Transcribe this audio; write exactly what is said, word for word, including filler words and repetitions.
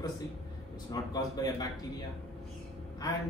Leprosy, it's not caused by a bacteria. And